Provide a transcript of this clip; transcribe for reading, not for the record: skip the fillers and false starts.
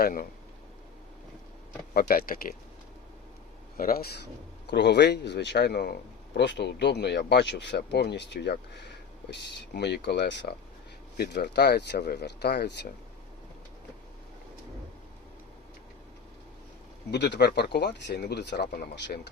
Опять-таки. Раз. Круговий, звичайно, просто удобно. Я бачу все повністю, як ось мої колеса підвертаються, вивертаються. Буде тепер паркуватися і не буде царапана машинка.